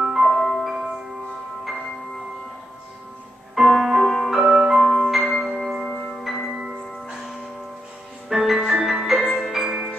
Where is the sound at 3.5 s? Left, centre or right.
Centre.